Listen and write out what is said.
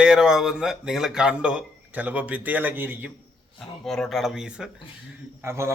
വിജയകരമാകുമെന്ന് നിങ്ങൾ കണ്ടു. ചിലപ്പോൾ ഭിത്തിയിലൊക്കെ ഇരിക്കും പൊറോട്ടയുടെ പീസ്. അപ്പോൾ.